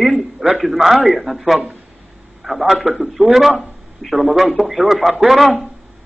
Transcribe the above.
ركز معايا. اتفضل. هبعت لك الصورة، مش رمضان صبحي واقف على الكورة.